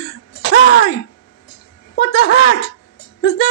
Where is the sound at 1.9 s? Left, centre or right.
Left.